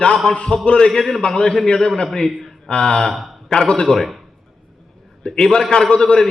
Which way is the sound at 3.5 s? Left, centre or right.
Centre.